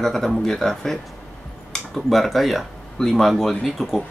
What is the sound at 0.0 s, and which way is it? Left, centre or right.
Speech, centre.